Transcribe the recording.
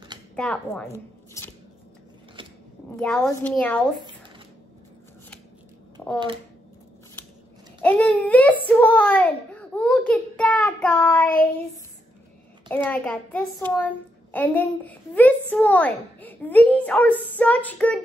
That one. That was Meowth. Oh. And then this one! Look at that, guys! And I got this one. And then this one. These are such good